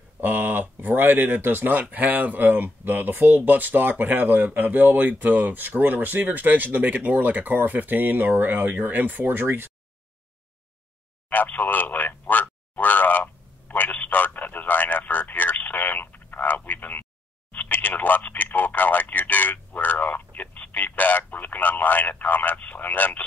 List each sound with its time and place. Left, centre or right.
0.2 s speech: right
11.2 s a sound: left
17.5 s speech: left